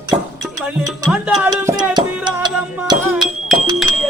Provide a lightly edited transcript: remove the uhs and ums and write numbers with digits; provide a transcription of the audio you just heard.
மண்ணில் மாண்டாலுமே தீராதம்மா.